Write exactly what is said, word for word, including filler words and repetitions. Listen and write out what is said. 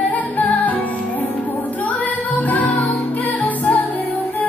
El mar, un potro desbocado que no sabe dónde.